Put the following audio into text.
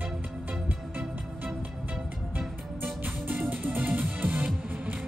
(no speech)